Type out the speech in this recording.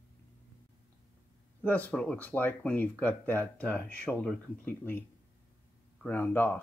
That's what it looks like when you've got that shoulder completely ground off.